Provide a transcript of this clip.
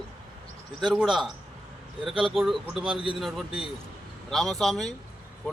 ఇద్దరు కూడా ఎరకల కుటుంబానికి చెందినటువంటి రామస్వామి.